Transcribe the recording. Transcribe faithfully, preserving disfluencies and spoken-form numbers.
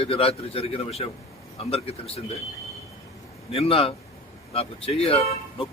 తేదీ రాత్రి జరిగిన విషయం అందరికీ తెలిసిందే. నిన్న నాకు చెయ్యి నొప్పి.